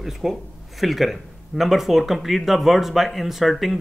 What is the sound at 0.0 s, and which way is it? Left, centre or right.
Speech, centre.